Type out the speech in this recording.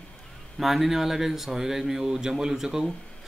Ma anene wala guys, so guys, me o jambol uchakau.